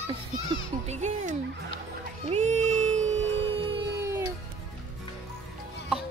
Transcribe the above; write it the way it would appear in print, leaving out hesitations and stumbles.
Begin. Whee!